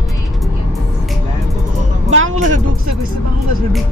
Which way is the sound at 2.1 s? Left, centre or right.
Right.